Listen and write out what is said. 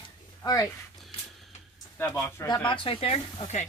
All right. That box right there. That box right there? Okay.